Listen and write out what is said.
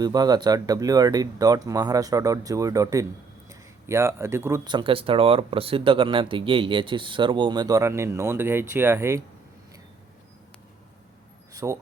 विभागाचा wrd.maharashtra.gov.in या अधिकृत संकेतस्थळावर प्रसिद्ध करण्यात येईल, याची सर्व उमेदवारांनी नोंद घ्यायची आहे. सो.